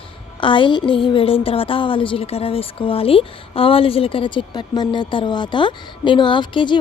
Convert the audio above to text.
Oil నెయ్యి వేడైన తర్వాత ఆవాలు జీలకర్ర వేసుకోవాలి. ఆవాలు జీలకర్ర చిట్పట్మన్న తర్వాత నేను హాఫ్ కేజీ.